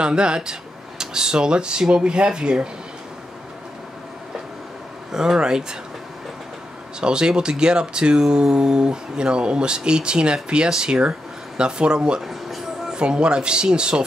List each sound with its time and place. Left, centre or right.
0.0 s speech: centre
5.1 s speech: centre
7.0 s speech: centre
12.2 s a sound: centre
12.9 s speech: centre